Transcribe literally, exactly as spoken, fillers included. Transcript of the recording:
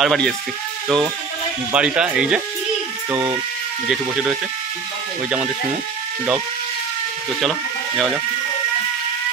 বাড়ি এসেছি। তো বাড়িটা এই যে, তো জেঠু বসে রয়েছে, ওই যে আমাদের সুমু ডগ। তো চলো যাওয়া যাক।